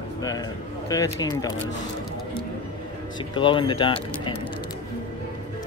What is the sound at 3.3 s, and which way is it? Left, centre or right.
Speech, centre.